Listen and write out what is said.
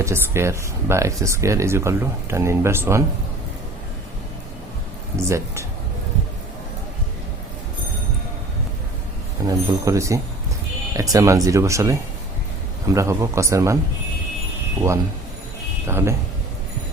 Square বা x square is equal to tan inverse one z। মানে ভুল করেছি, এক্স এর মান জিরো বসালে আমরা পাবো কসের মান ওয়ান। তাহলে।